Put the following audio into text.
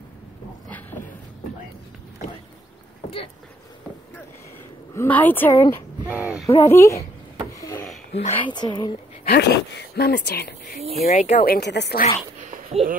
My turn. Ready? My turn. Okay, Mama's turn. Here I go into the slide.